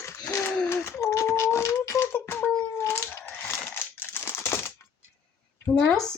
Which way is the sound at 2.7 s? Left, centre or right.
Left.